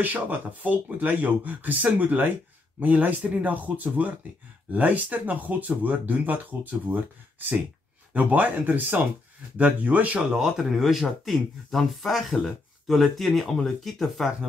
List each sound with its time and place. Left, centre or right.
0.0 s speech: right
10.3 s speech: centre